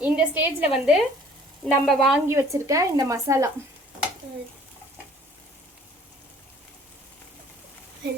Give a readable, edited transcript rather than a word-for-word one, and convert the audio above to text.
இந்த ஸ்டேஜில் வந்து நம்ம வாங்கி வச்சிருக்க இந்த மசாலா.